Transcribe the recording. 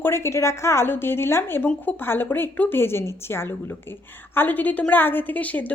করে কেটে রাখা আলু দিয়ে দিলাম এবং খুব ভালো করে একটু ভেজে নিচ্ছি আলুগুলোকে। আলু যদি তোমরা আগে থেকে সেদ্ধ